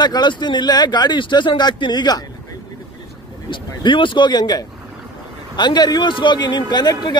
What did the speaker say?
ಕಳಿಸ್ತೀನಿ, ಇಲ್ಲೇ ಗಾಡಿ ಸ್ಟೇಷನ್ಗೆ ಹಾಕ್ತೀನಿ. ಈಗ ರಿವರ್ಸ್ಗೆ ಹೋಗಿ, ಹಂಗೆ ಹಂಗೆ ರಿವರ್ಸ್ಗೆ ಹೋಗಿ. ನಿಮ್ ಕನೆಕ್ಟರ್ಗೆ.